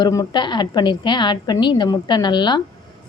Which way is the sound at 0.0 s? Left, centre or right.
Centre.